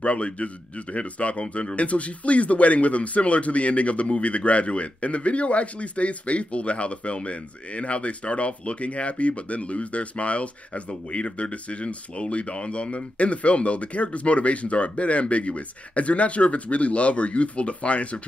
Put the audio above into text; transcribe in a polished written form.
Probably just a hint of Stockholm Syndrome. And so she flees the wedding with him, similar to the ending of the movie The Graduate. And the video actually stays faithful to how the film ends, in how they start off looking happy, but then lose their smiles as the weight of their decision slowly dawns on them. In the film, though, the characters' motivations are a bit ambiguous, as you're not sure if it's really love or youthful defiance of